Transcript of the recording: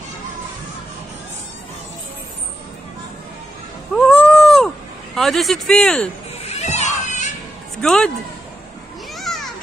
Woohoo! How does it feel? It's good? Yeah.